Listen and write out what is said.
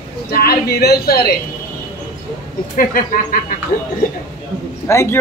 4 Viral sir है। Thank you.